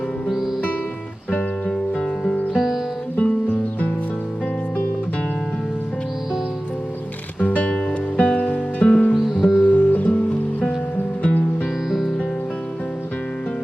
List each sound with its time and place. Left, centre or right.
0.3 s music: centre
1.3 s music: left
1.7 s music: centre
2.5 s music: centre
3.2 s music: left
7.3 s music: left
9.1 s music: centre
9.6 s music: left
11.9 s music: centre